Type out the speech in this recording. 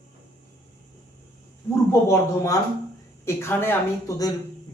পূর্ব বর্ধমান, এখানে আমি তোদের।